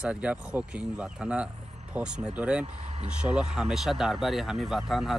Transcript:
Гап, хоки ин ватана пос медорем. Иншолло, ҳамеша дар бари ҳамин ватан.